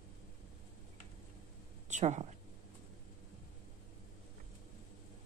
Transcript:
4.